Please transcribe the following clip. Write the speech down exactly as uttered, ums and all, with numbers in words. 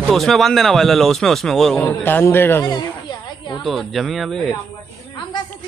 तो उसमें बांध देना भाई, लो उसमें उसमें और वो टान देगा वो। वो तो जमी अबे।